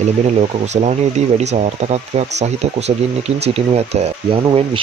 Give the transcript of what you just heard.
එළඹෙන ලෝක කුසලානයේදී වැඩි සාර්ථකත්වයක් සහිත කුසගින්නකින් සිටිනු ඇත යනුවෙන්.